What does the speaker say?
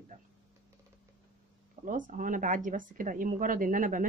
خلاص اهو أنا بعدي بس كده إيه، مجرد ان أنا بمشي.